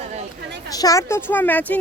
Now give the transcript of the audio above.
Shirt ছোঁয়া matching.